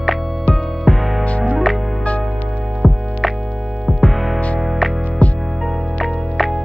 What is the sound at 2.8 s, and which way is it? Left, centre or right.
Music, centre.